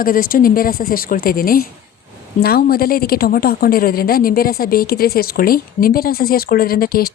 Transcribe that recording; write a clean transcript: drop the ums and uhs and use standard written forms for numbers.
ಭಾಗದಷ್ಟು ನಿಂಬೆ ರಸ ಸೇರಿಸ್ಕೊಳ್ತಾ ಇದ್ದೀನಿ. ನಾವು ಮೊದಲೇ ಇದಕ್ಕೆ ಟೊಮೊಟೊ ಹಾಕ್ಕೊಂಡಿರೋದ್ರಿಂದ ನಿಂಬೆ ರಸ ಬೇಕಿದ್ರೆ ಸೇರಿಸ್ಕೊಳ್ಳಿ. ನಿಂಬೆ ರಸ ಸೇರಿಸ್ಕೊಳ್ಳೋದ್ರಿಂದ ಟೇಸ್ಟ್.